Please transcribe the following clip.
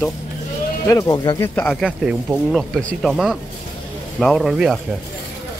Pero con que acá esté unos pesitos más, me ahorro el viaje.